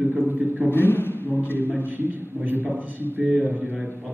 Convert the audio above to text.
De communauté de communes, donc qui est magnifique. Moi j'ai participé, je dirais,